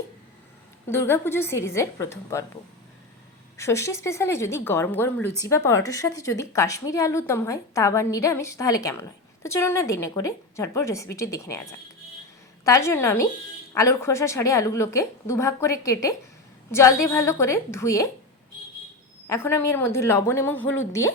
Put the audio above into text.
দুর্গাপুজো সিরিজের প্রথম পর্ব। ষষ্ঠী স্পেশালে যদি গরম গরম লুচি বা পরোটার সাথে যদি কাশ্মীরি আলুর দম হয়, তা আবার নিরামিষ, তাহলে কেমন হয়? তো চলুন না দেরি করে ঝটপট রেসিপিটি দেখে নেওয়া যাক। তার জন্য আমি আলুর খোসা ছাড়িয়ে আলুগুলোকে দুভাগ করে কেটে জল দিয়ে ভালো করে ধুয়ে এখন আমি এর মধ্যে লবণ এবং হলুদ দিয়ে।